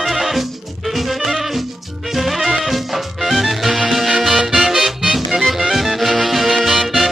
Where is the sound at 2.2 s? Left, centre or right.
Centre.